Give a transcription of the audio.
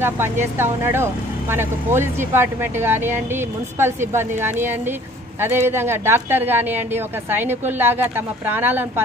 పనిచేస్తూ ఉన్నాడో మనకు పోలీస్ డిపార్ట్మెంట్ కానివ్వండి, మున్సిపల్ సిబ్బంది కానివ్వండి, అదేవిధంగా డాక్టర్ కానివ్వండి, ఒక సైనికుల్లాగా తమ ప్రాణాలను.